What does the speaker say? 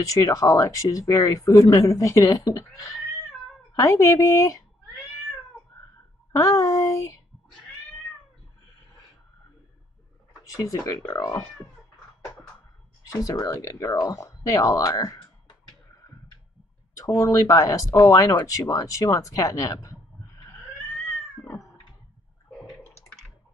A treataholic. She's very food motivated. Hi, baby. Hi. She's a good girl. She's a really good girl. They all are. Totally biased. Oh, I know what she wants. She wants catnip.